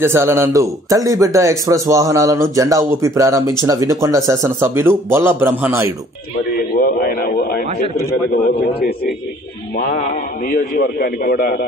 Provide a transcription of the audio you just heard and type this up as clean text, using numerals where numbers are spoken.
వైద్యశాల నందు తల్లి బిడ్డ ఎక్స్ప్రెస్ వాహనాలను జెండా ఊపి ప్రారంభించిన వినుకొండ శాసనసభ్యులు బొల్లా బ్రహ్మనాయుడు. మరి ఆయన చేతుల మీదుగా ఓపెన్ చేసి మా నియోజకవర్గానికి కూడా.